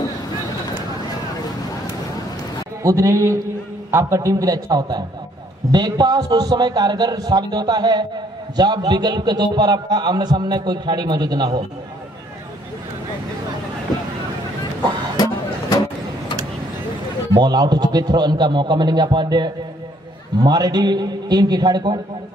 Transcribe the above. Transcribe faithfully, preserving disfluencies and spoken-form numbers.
उतनी ही आपका टीम के लिए अच्छा होता है। बैक पास उस समय कारगर साबित होता है जब विकल्प के तौर पर आपका आमने सामने कोई खिलाड़ी मौजूद ना हो। बॉल आउट हो चुके, थ्रो उनका मौका मिलेंगे अपन मारेडी टीम के खिलाड़ी को।